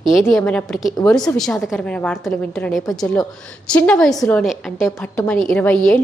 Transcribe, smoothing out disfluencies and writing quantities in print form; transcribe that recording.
ఏది ఏమైనప్పటికీ వరుస విషాదకరమైన వార్తలు వింటున్న నేపథ్యంలో చిన్న వయసులోనే, అంటే పట్టుమని 20 ఏళ్ళు.